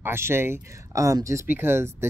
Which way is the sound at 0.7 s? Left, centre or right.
Right.